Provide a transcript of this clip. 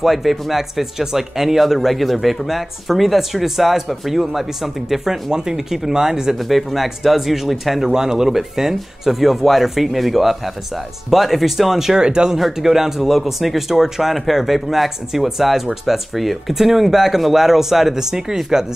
White VaporMax fits just like any other regular VaporMax. For me, that's true to size, but for you, it might be something different. One thing to keep in mind is that the VaporMax does usually tend to run a little bit thin, so if you have wider feet, maybe go up half a size. But if you're still unsure, it doesn't hurt to go down to the local sneaker store, try on a pair of VaporMax, and see what size works best for you. Continuing back on the lateral side of the sneaker, you've got the